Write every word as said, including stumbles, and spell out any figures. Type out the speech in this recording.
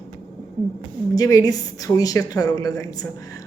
म्हणजे वेडीच थोडीशी ठरवलं जायचं.